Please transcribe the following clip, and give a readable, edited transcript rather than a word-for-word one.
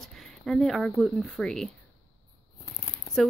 And they are gluten-free. So